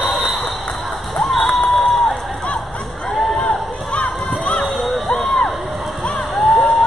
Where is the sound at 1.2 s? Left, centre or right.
Centre.